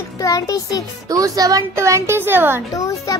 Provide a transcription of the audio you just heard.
26. 2 7 27. 2 7.